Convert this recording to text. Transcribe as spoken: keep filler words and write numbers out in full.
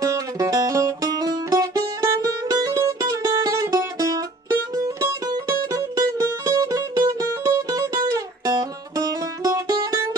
(no speech)